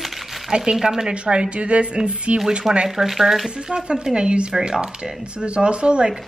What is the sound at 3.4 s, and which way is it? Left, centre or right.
A woman's voice, centre.